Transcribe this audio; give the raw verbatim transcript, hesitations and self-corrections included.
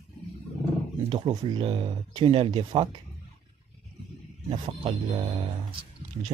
ندخلوا في ال tunnel des F A C، نفق.